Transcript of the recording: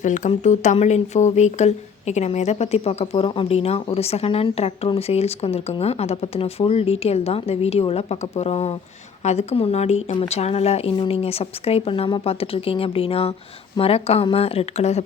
Welcome to Tamil Info Vehicle. இன்றைக்கி நம்ம எதை பற்றி பார்க்க போகிறோம் அப்படின்னா, ஒரு second hand tractor ஒன்று சேல்ஸ்க்கு வந்திருக்குங்க. அதை பற்றின ஃபுல் டீட்டெயில் தான் இந்த வீடியோவில் பார்க்க போகிறோம். அதுக்கு முன்னாடி நம்ம சேனலை இன்னும் நீங்கள் சப்ஸ்கிரைப் பண்ணாமல் பார்த்துட்ருக்கீங்க அப்படின்னா மறக்காமல் ரெட் கலர்.